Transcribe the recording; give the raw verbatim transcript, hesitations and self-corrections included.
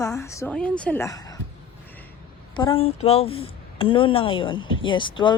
So, ayan sila. Parang twelve, ano na ngayon? Yes, twelve.